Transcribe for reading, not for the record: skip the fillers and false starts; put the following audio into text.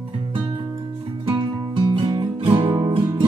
(no speech)